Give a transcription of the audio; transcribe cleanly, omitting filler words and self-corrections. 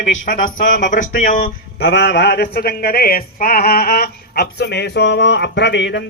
విశ్వదః సోమవృష్ణయో భవావాదస్య జంగదే స్వాహా. అప్సు మే సోమో అబ్రవీదం.